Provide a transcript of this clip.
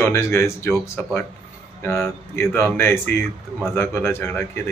Honest guys, jokes apart, ये तो हमने ऐसी मजाक वाला झगड़ा किया।